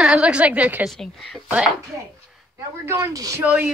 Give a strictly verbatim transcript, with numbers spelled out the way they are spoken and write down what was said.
It looks like they're kissing, but Okay, now we're going to show you.